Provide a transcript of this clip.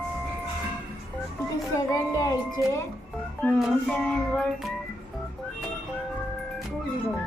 इथे 7 लिहायचे. 7 वर 2 0.